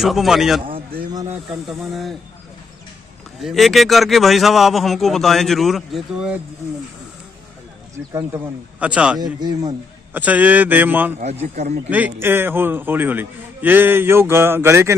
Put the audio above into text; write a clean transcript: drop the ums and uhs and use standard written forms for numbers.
शुभ मानी जाती। हाँ, देवमन है, कंठमन है। एक एक करके भाई साहब आप हमको बताएं जरूर। ये तो है जी कंठमन। अच्छा। ये देवमन। अच्छा, ये देवमान। हाँ जी, कर्म की नहीं, ये होली होली ये यो गले के।